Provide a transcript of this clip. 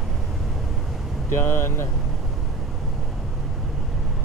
Done.